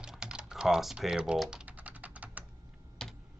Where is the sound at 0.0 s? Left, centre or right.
Centre.